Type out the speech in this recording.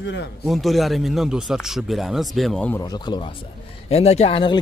Beramiz. 14,5 mingdan, do'stlar, tushib beramiz. Bemalol murojaat qilaverasiz. Endi aka, aniqlik.